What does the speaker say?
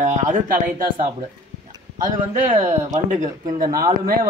அது தலையை தான் சாப்பிடும். அது வந்து வண்டுக்கு. இப்போ இந்த நாலுமே.